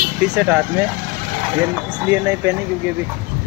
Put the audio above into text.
T shirt हाथ में, ये इसलिए नहीं पहनी क्योंकि अभी।